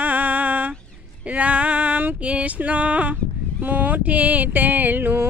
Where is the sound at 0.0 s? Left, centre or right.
Right.